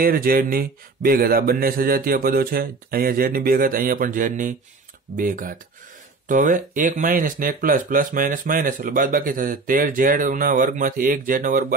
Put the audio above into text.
13 ઝેડની બે ઘાત. આ બંને સજાતીય પદો છે. અહીંયા ઝેડની બે ઘાત, અહીંયા પણ ઝેડની બે ઘાત. તો હવે એક માઇનસ ને એક plus, plus minus minus, એટલે બાદ બાકી થશે. 13 ઝેડના વર્ગમાંથી એક ઝેડનો વર્ગ.